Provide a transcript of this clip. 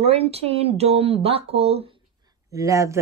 Florentine dome buckle leather.